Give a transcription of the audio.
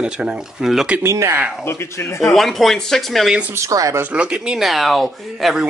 Gonna turn out. Look at me now. Look at you now. 1.6 million subscribers. Look at me now. Everyone.